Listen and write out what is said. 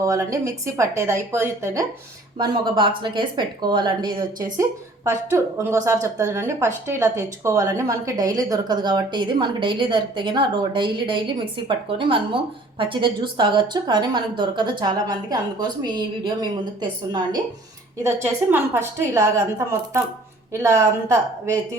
Mixie పట్టేది అయిపోతేనే మనం ఒక బాక్స్లోకి వేసి పెట్టుకోవాలండి. ఇది వచ్చేసి ఫస్ట్ ఇంకోసారి చెప్తా చూడండి. ఫస్ట్ ఇలా తెచ్చుకోవాలండి. మనకి డైలీ దొరకదు కాబట్టి ఇది మనకి డైలీ దొరికితే డైలీ మిక్సీ పట్టుకొని మనము పచ్చిదే జ్యూస్ తాగొచ్చు. కానీ మనకు దొరకదు చాలామందికి. అందుకోసం ఈ వీడియో మీ ముందుకు తెస్తున్నా అండి. ఇది వచ్చేసి మనం ఫస్ట్ ఇలాగ అంతా మొత్తం ఇలా అంతా.